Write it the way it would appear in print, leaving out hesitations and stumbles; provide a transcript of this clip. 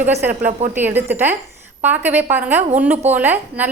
Sugar சிரப்பில் போட்டு எடுத்துட்டேன். பார்க்கவே பாருங்கள், ஒன்று போல்.